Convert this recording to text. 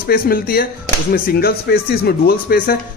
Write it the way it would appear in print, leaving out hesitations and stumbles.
Space मिलती है, उसमें सिंगल स्पेस थी, इसमें डुअल स्पेस है।